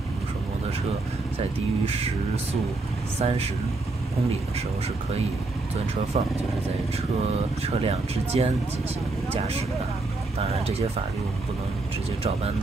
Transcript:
比如说摩托车在低于时速30公里的时候是可以钻车缝，就是在车辆之间进行驾驶的。当然，这些法律我们不能直接照搬。